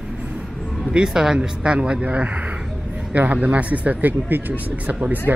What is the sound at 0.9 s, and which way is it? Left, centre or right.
Speech, centre.